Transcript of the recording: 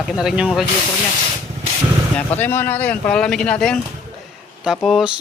Akin na rin yung radiator niya. Yan, patay muna natin, palalamigin natin. Tapos